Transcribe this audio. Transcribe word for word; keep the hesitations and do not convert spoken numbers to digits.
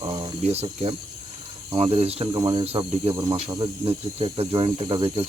B S F camp. আমাদের assistant commandant সাহেব decay Varma সাহেবের নেতৃত্বে একটা জয়েন্ট একটা ভেহিকেল।